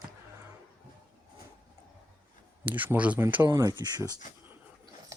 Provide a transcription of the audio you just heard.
Dziś może zmęczony jakiś jest.